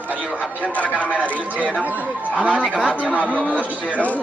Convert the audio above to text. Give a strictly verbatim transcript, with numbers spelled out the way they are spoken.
మరియు అభ్యంతరకరమైన రీల్స్ చేయడం, సామాజిక మాధ్యమాల్లో పోస్ట్ చేయడం.